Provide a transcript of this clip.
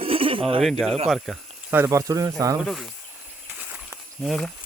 ആ, ഒരു മിനിറ്റ്, അത് പറക്കാം. സാറേ, പറിച്ചോടി സാധനം. നേരെ.